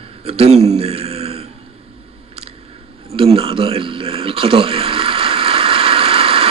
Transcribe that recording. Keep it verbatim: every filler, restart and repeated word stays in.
ضمن ضمن أعضاء القضاء يعني.